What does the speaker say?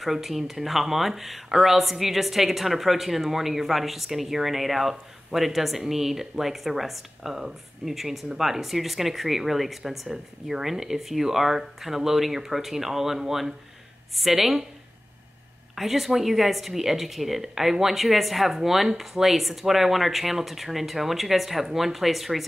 Protein to nom on, or else if you just take a ton of protein in the morning, your body's just going to urinate out what it doesn't need, like the rest of nutrients in the body. So you're just going to create really expensive urine if you are kind of loading your protein all in one sitting. I just want you guys to be educated. I want you guys to have one place. That's what I want our channel to turn into. I want you guys to have one place where you say,